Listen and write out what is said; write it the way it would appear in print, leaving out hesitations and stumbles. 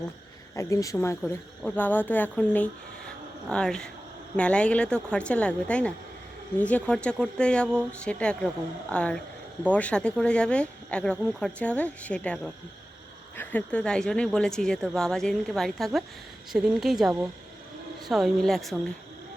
একদিন সময় করে। ওর বাবা তো এখন নেই, আর মেলায় গেলে তো খরচা লাগবে, তাই না? নিজে খরচা করতে যাব সেটা একরকম, আর বর সাথে করে যাবে একরকম খরচা হবে, সেটা একরকম। তো তাই জন্যই বলেছি যে তোর বাবা যেদিনকে বাড়ি থাকবে সেদিনকেই যাব সবাই মিলে একসঙ্গে।